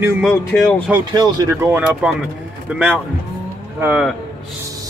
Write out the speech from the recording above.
New motels, hotels that are going up on the mountain.